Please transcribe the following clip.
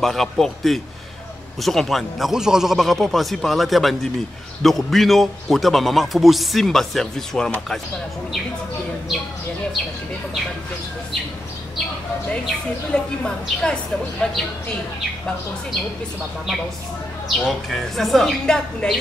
Barapport te, ozo comprendre, nakozwakazwaka barapport par-ci par-là te ya bandimi. Donc bino kota bamama, fo bosimba service wana makasi. Nasepelaki makasi na botobaki te baconseil naopesa bamama baosimba. Ok, c'est ça. Ndako na ye.